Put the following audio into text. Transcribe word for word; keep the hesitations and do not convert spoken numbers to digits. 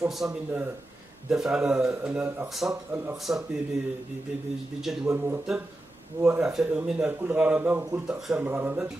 فرصة من دفع على الأقساط الأقساط بجدول مرتب وإعفاء من كل غرامة وكل تأخير الغرامات.